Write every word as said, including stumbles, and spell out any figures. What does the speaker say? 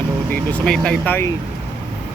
Lodi, doon sa may Taytay.